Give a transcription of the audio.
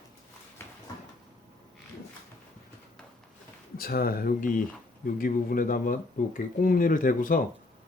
자, 여기 부분에다 한번 이렇게 꽁무니를 대고서.